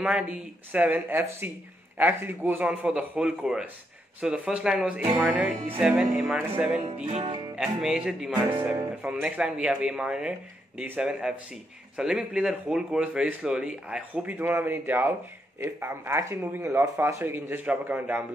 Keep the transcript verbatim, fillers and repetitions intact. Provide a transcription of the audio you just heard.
Minor, D seven, F, C actually goes on for the whole chorus. So the first line was A minor, E seven, A minor seven, D, F major, D minor seven. And from the next line we have A minor, D seven, F, C. So let me play that whole chorus very slowly. I hope you don't have any doubt. If I'm actually moving a lot faster, you can just drop a comment down below.